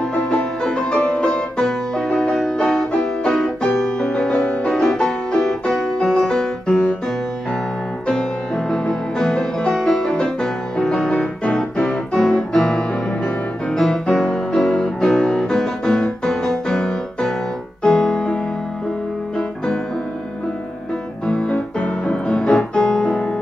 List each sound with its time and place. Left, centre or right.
0.1 s music: left; by 3.5 s centre
4.0 s music: left
8.1 s music: centre
14.1 s music: centre
17.8 s keyboard: centre
21.3 s music: left